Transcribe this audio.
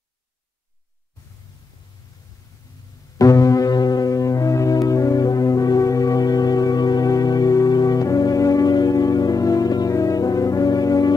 (no speech)